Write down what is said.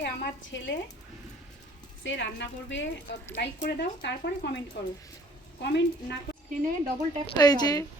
আমার ছেলে সে রান্না করবে, লাইক করে দাও, তারপরে কমেন্ট করো। কমেন্ট না করে স্ক্রিনে ডবল ট্যাপ। এই যে।